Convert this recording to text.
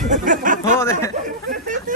Oh, de.